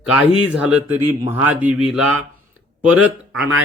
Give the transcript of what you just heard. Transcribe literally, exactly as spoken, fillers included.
काही झालं तरी महादेवीला परत आणाय.